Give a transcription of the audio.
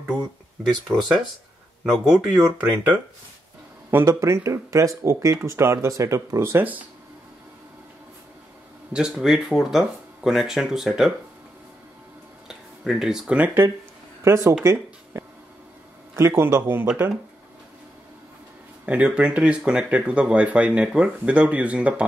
Do this process. Now go to your printer. On the printer, press OK to start the setup process. Just wait for the connection to set up. Printer is connected. Press OK. Click on the home button and your printer is connected to the Wi-Fi network without using the password.